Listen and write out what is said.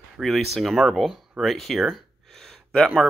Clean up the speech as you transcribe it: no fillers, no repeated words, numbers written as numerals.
Releasing a marble right here. That marble.